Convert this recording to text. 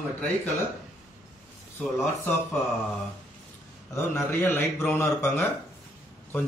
Tri colour. So lots of, அதாவது நிறைய light ப்ரௌனாக இருப்பாங்க. கொஞ்சம்.